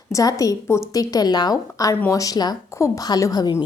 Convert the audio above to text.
যাতে প্রত্যেকটা লাউ আর মশলা খুব ভালোভাবে।